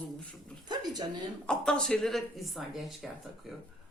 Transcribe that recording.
Bozulmuşumdur. Tabii canım. Aptal şeylere insan gençken takıyor.